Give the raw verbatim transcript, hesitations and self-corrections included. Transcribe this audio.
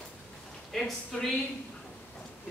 X three.